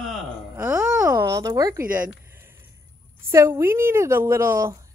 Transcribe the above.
Oh, all the work we did. So we needed a little